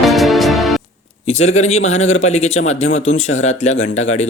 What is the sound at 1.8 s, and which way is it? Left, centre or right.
Speech, left.